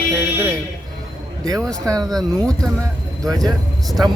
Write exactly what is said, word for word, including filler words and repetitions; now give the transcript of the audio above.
ಹೇಳಿದರೆ, ದೇವಸ್ಥಾನದ ನೂತನ ಧ್ವಜ ಸ್ತಂಭ.